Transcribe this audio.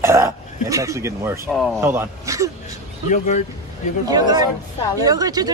It's actually getting worse. Oh. Hold on. Yogurt. Yogurt. Yogurt. Yogurt to the